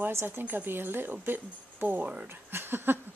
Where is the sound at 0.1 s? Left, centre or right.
Right.